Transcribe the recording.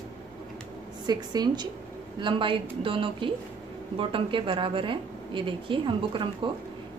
6 inch. लंबाई दोनों की बॉटम के बराबर है। ये देखिए, हम बुकरम को